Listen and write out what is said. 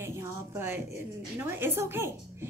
Y'all, but you know what? It's okay.